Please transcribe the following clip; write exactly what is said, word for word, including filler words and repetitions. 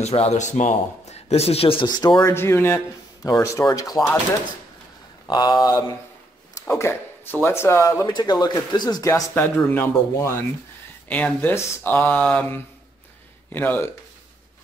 Is rather small. This is just a storage unit or a storage closet. Um, okay, so let's uh, let me take a look at this. Is guest bedroom number one, and this, um, you know,